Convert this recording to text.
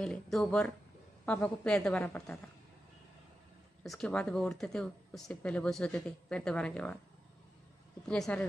पहले दो बार पापा को पैर दबाना पड़ता था, उसके बाद वो उठते थे, उससे पहले वो सोते थे पैर दबाने के बाद। इतने सारे।